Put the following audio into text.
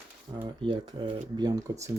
Як Б'янко.